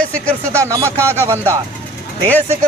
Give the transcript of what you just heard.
இயேசு கிறிஸ்து தான் நமக்காக வந்தார். இயேசு.